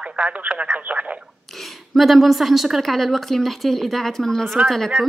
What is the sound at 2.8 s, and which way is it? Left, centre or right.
Speech, centre.